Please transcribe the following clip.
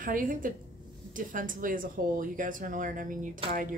How do you think that defensively as a whole you guys are going to learn? I mean, you tied your